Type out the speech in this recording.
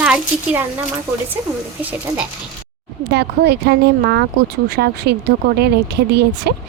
আর কি কি রান্না মা করেছে তোমাদেরকে সেটা দেখাই। দেখো এখানে মা কচু শাক সিদ্ধ করে রেখে দিয়েছে।